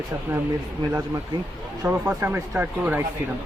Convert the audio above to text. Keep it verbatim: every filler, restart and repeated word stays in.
আপনার melasma cream. সর্বফার্স্ট আমরা start করবো রাইস সিরাম।